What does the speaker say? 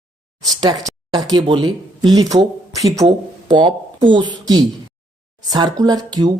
Structure কাকে বলে? LIFO, FIFO, pop, push কি? Circular queue.